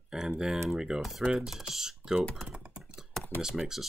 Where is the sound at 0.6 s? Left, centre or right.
Centre.